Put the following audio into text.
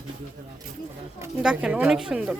দেখেন অনেক সুন্দর।